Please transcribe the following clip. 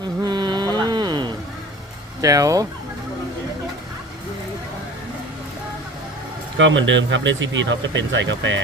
แจ๋ว ก็เหมือนเดิมครับ recipe ท็อปจะเป็นใส่กาแฟ